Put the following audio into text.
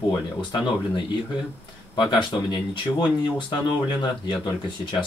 Поле. Установлены игры. Пока что у меня ничего не установлено, я только сейчас.